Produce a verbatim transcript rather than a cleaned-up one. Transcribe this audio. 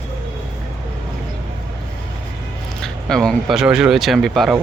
এবং পাশাপাশি রয়েছে এমভি পারাবত।